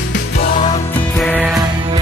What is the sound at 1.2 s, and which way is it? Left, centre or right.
Music, centre.